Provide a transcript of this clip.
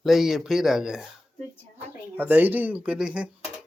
લઈએ ફિર આ ગયા. આ દહીં પેલી હે.